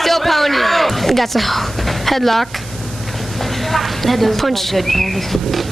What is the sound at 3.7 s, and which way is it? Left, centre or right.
A child's voice, centre.